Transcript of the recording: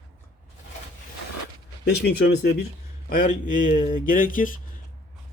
5000 kilometrede bir ayar gerekir.